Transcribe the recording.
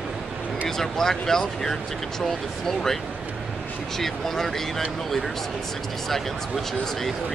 We use our black valve here to control the flow rate to achieve 189 milliliters in 60 seconds, which is a